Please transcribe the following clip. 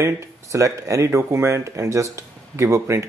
Print, select any document and just give a print.